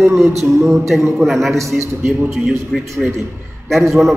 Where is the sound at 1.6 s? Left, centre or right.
Right.